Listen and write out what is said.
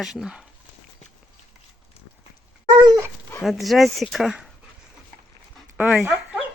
А Джесіка. Ой.